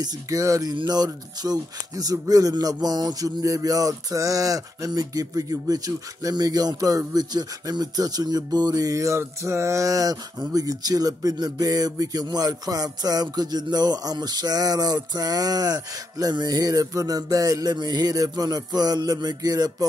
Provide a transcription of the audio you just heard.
Girl, you know the truth. You so real and I want you, baby, all the time. Let me get freaky with you. Let me go and flirt with you. Let me touch on your booty all the time. And we can chill up in the bed. We can watch prime time, cause you know I'ma shine all the time. Let me hit it from the back. Let me hit it from the front. Let me get up on.